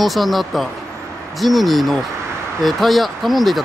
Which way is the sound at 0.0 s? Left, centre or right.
Centre.